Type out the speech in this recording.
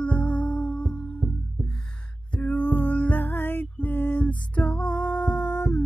Long through lightning storm.